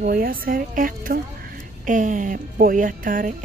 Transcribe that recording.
Voy a hacer esto, voy a estar